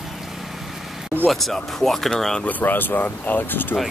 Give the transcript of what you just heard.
What's up? Walking around with Razvan. Alex is doing